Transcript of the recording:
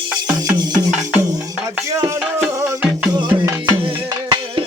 அக்ஞானோ விட்டோழியே.